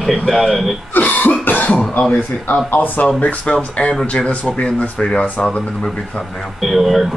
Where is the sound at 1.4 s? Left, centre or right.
Left.